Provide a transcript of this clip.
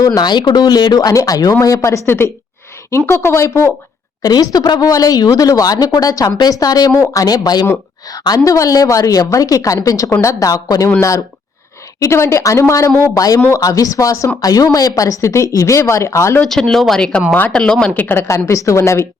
నాయకుడు లేడు అని అయోమయ పరిస్థితి. ఇంకొక వైపు క్రీస్తు ప్రభు వలె యూదులు వారిని కూడా చంపేస్తారేమో అనే భయము. అందువల్లనే వారు ఎవ్వరికీ కనిపించకుండా దాక్కొని ఉన్నారు. ఇటువంటి అనుమానము, భయము, అవిశ్వాసం, అయోమయ పరిస్థితి ఇవే వారి ఆలోచనలో, వారి యొక్క మాటల్లో మనకి ఇక్కడ కనిపిస్తూ ఉన్నవి.